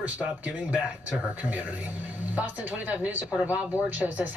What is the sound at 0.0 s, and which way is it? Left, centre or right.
Speech, right.